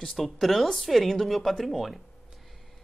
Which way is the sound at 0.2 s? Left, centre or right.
Centre.